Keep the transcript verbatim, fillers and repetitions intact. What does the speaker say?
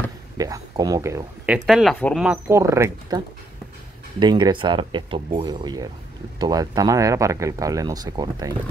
Vea cómo quedó. Esta es la forma correcta de ingresar estos bujes, oyeron. Esto va de esta manera para que el cable no se corte ahí.